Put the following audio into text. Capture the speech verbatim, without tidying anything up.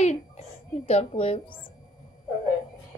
Your duck lips. Okay.